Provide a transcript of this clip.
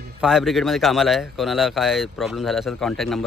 Fire ब्रिगेडमध्ये कामाला आहे. कोणाला काय प्रॉब्लेम झाला असेल, कॉन्टॅक्ट नंबर.